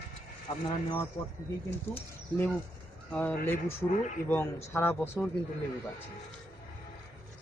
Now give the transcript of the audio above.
আপনারা নেওয়ার পর থেকেই কিন্তু লেবু শুরু এবং সারা বছর কিন্তু লেবু পাচ্ছেন।